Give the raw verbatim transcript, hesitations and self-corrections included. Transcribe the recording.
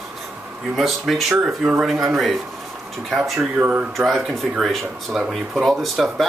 You must make sure if you are running Unraid to capture your drive configuration so that when you put all this stuff back,